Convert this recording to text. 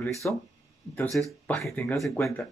¿Listo? Entonces, para que tengas en cuenta.